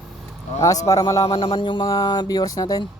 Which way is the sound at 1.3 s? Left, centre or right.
Left.